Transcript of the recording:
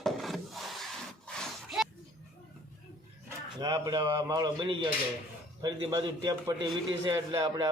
આપણે આ માળો બની ગયો છે. ફરીથી બાજુ ટેપ પટ્ટી વીટી છે એટલે આપણે.